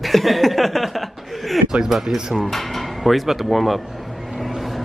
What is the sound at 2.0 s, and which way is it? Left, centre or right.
Speech, right.